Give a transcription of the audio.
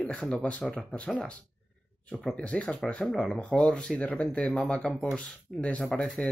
Dejando paso a otras personas, sus propias hijas, por ejemplo. A lo mejor si de repente Mama Campos desaparece.